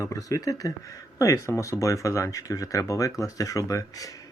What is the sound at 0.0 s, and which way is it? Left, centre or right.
Speech, left.